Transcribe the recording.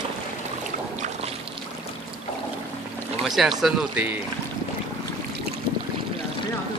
我们现在深入敌营。